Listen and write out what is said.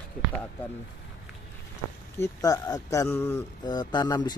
Kita akan tanam di sini.